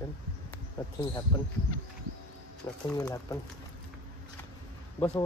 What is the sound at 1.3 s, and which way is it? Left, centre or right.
Speech, centre.